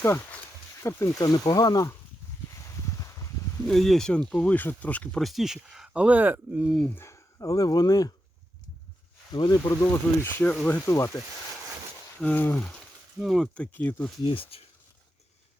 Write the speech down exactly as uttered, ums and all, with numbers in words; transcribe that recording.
Картинка непогана. Є он повише, трошки простіше, але, м, але вони, вони продовжують ще вегетувати. Е, Ну, от такі тут є.